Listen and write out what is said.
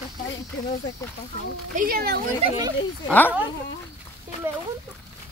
Que no sé qué pasó. Y si me unto. ¿Ah? Si me unto.